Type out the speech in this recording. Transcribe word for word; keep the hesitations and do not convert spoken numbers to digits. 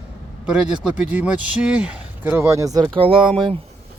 Передні склопідіймачі, керування зеркалами.